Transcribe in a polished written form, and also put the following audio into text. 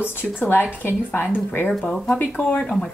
To collect, can you find the rare bow puppycorn? Oh my